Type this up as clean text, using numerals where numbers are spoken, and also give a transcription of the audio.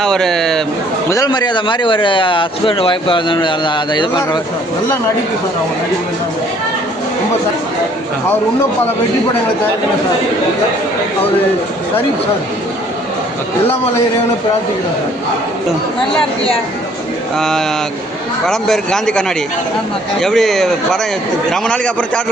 ஒரு முதல் மரியாதை மாதிரி ஒரு ஹஸ்பண்ட் ஒய்ஃப் அதை இது பண்ணுற. நல்லா நடிப்பு சார். அவங்க நடிப்பு எல்லாமே ரொம்ப சார். அவர் இன்னும் பல வெற்றி படங்களை தயாரிக்கணும் சார். அவர் ஷரீப் சார். எல்லாம் வல்ல இறைவனை பிரார்த்திக்கிறேன் சார். நல்லா இருக்கியா? படம் பேர் காந்தி கண்ணாடி. எப்படி படம்? ரொம்ப நாளைக்கு அப்புறம் தேட்டரில்.